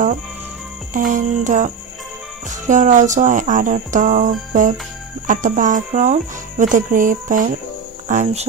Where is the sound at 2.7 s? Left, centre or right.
Right.